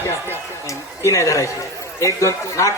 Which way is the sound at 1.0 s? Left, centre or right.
Left.